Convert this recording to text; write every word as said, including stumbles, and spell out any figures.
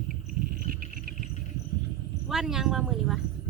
วันหยังว่ามื้อนี้วะ